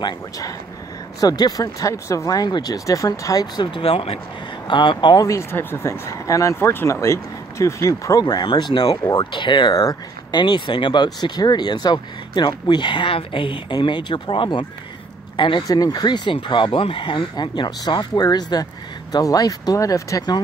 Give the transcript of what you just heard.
Language. So different types of languages, different types of development, all these types of things. And unfortunately, too few programmers know or care anything about security. And so, you know, we have a major problem, and it's an increasing problem. And you know, software is the lifeblood of technology.